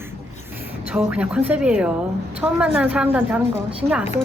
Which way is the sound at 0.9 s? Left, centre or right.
Centre.